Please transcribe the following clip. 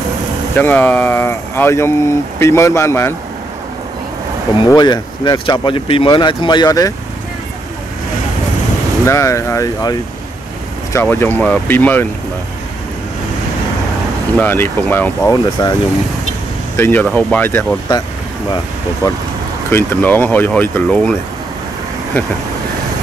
អញ្ចឹងឲ្យខ្ញុំ20000បានប៉ុន្មាន6នេះខ្ចប់ឲ្យខ្ញុំ20000ហើយថ្មីអត់ទេដែរហើយឲ្យខ្ចប់ឲ្យខ្ញុំ20000បាទបាទនេះពុកម៉ែបងប្អូនដោយសារខ្ញុំទិញយកទៅហូបបាយផ្ទះបងតាក់បាទព្រោះគាត់ឃើញតំណងហុយហុយដលងនេះ។